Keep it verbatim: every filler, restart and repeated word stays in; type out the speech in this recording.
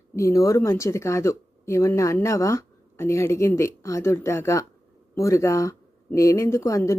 నీ నోరు మంచిది కాదు, ఏమన్నా అన్నావా అని అడిగింది ఆదుర్దాగా. మురుగా, నేనెందుకు అందు?